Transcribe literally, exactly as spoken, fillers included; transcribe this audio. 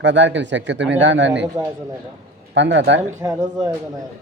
अकरा तारखेला शक्यतो मी जाणार नाही. जायचं नाही का? पंधरा तारख. आम्ही खेळायलाच जायचं नाही.